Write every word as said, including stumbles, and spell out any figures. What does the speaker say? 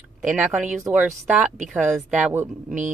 They're not gonna use the word stop because that would mean